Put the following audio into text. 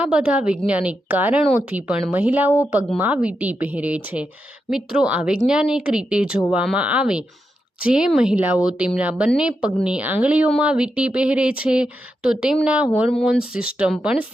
આ બધા વૈજ્ઞાનિક કારણોથી પણ મહિલાઓ પગમાં વીંટી પહેરે છે. મિત્રો, આ વૈજ્ઞાનિક રીતે જોવામાં આવે, જે મહિલાઓ તેમના બંને પગની આંગળીઓમાં વીંટી પહેરે છે તો તેમના હોર્મોન સિસ્ટમ પણ